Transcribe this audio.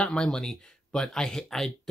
Got my money, but I